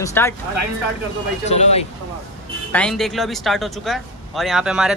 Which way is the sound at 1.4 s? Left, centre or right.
Left.